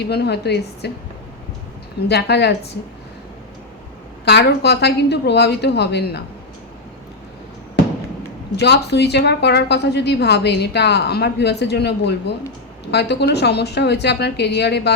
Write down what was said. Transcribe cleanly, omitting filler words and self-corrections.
জীবনে হয়তো এসছে, দেখা যাচ্ছে। কারোর কথা কিন্তু প্রভাবিত হবেন না। Job switch over করার কথা যদি ভাবেন, এটা আমার ভিউয়ার্সের জন্য বলবো, হয়তো কোনো সমস্যা হয়েছে আপনার কেরিয়ারে বা।